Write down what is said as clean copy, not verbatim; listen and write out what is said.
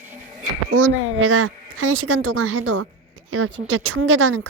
오늘 내가 1시간 동안 해도 이거 진짜 1000계단은.